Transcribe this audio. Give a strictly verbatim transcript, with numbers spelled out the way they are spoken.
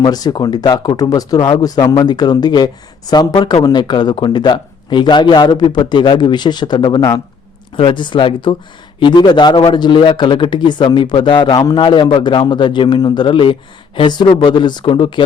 ಮರೆಸಿಕೊಂಡಿದ್ದ. ಕುಟುಂಬಸ್ಥರು ಹಾಗೂ ಸಂಬಂಧಿಕರೊಂದಿಗೆ ಸಂಪರ್ಕವನ್ನೇ ಕಳೆದುಕೊಂಡಿದ್ದ. ಹೀಗಾಗಿ ಆರೋಪಿ ಪತ್ತೆಗಾಗಿ ವಿಶೇಷ ತಂಡವನ್ನು ರಚಿಸಲಾಗಿತ್ತು. ಇದೀಗ ಧಾರವಾಡ ಜಿಲ್ಲೆಯ ಕಲಘಟಗಿ ಸಮೀಪದ ರಾಮನಾಳೆ ಎಂಬ ಗ್ರಾಮದ ಜಮೀನೊಂದರಲ್ಲಿ ಹೆಸರು ಬದಲಿಸಿಕೊಂಡು.